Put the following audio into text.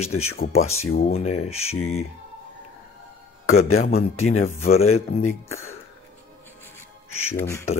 Și cu pasiune și cădeam în tine vrednic și între.